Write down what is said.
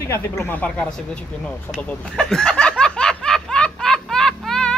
Για δίπλωμα παρκάρα σε τέτοιο κενό, σαν το δόντι σου.